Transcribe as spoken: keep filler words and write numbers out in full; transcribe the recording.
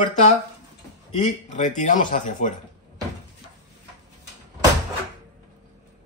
Puerta y retiramos hacia afuera.